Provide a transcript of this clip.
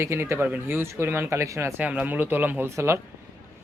দেখে নিতে পারবেন। হিউজ পরিমাণ কালেকশন আছে। আমরা মূলত হলাম হোলসেলার।